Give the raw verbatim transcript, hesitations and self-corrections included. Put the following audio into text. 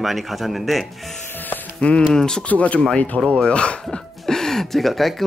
많이 가졌는데 음 숙소가 좀 많이 더러워요. 제가 깔끔.